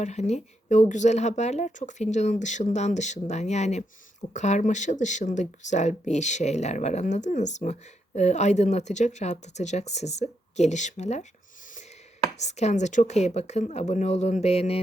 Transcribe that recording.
Hani ve o güzel haberler çok fincanın dışından dışından, yani o karmaşa dışında güzel bir şeyler var, anladınız mı? Aydınlatacak, rahatlatacak sizi gelişmeler. Siz kendinize çok iyi bakın. Abone olun, beğenin.